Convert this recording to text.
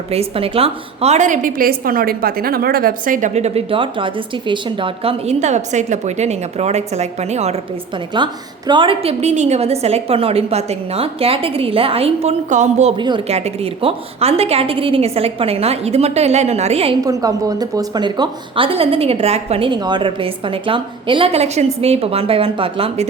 Place பண்ணிக்கலாம். Order எப்படி place பண்ணணும் அப்படின்னு பார்த்தீங்கன்னா, நம்மளோட வெப்சைட் www.rajasreefashion.com. இந்த வெப்சைட்டில் போயிட்டு நீங்கள் ப்ராடக்ட் செலக்ட் பண்ணி ஆர்டர் ப்ளேஸ் பண்ணிக்கலாம். ப்ராடக்ட் எப்படி நீங்கள் வந்து செலக்ட் பண்ணணும் அப்படின்னு பார்த்தீங்கன்னா, கேட்டகரியில் ஐம்பொன் காம்போ அப்படின்னு ஒரு கேட்டகரி இருக்கும். அந்த கேட்டகரி நீங்கள் செலக்ட் பண்ணீங்கன்னா, இது மட்டும் இல்லை, இன்னும் நிறைய ஐம்பொன் காம்போ வந்து போஸ்ட் பண்ணியிருக்கோம். அதுலேருந்து நீங்கள் ட்ராக் பண்ணி நீங்கள் ஆர்டர் ப்ளேஸ் பண்ணிக்கலாம். எல்லா கலெக்ஷன்ஸுமே இப்போ one by one பார்க்கலாம். வித்.